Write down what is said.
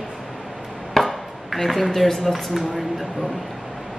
I think there's lots more in the bowl.